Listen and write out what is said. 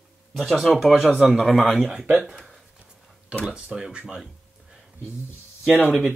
Začal jsem ho považovat za normální iPad. Tohle je už malý. Jenom kdyby.